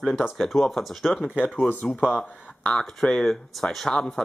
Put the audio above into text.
Splinters, Kreaturopfer, zerstört eine Kreatur, super. Arc Trail, 2 Schaden.